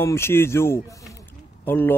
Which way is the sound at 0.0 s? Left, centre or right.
Centre.